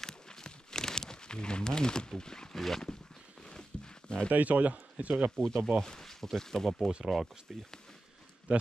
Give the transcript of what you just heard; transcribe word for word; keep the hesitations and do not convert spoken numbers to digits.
Siinä on mäntytukkia. Näitä isoja, isoja puita vaan otettava pois raakasti. Ja